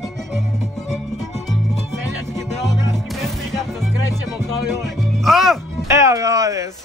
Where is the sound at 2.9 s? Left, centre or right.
Centre.